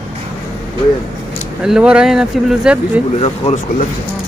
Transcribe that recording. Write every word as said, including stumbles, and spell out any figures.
وين؟ اللي ورا هنا في بلوزات. مفيش بلوزات خالص، كلها.